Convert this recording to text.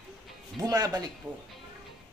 Bumabalik po.